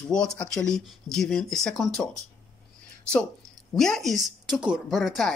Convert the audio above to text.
Worth actually giving a second thought. So, where is Tukur Buratai?